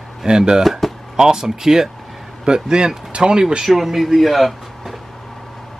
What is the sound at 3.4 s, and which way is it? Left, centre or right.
A man's voice, centre.